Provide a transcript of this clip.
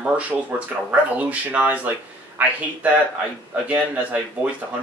Commercials where it's going to revolutionize. Like, I hate that. I, again, as I voiced 100